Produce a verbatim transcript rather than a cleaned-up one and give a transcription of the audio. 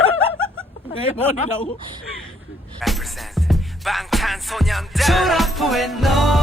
내 머리라고? 방탄소년단. 졸업 후에.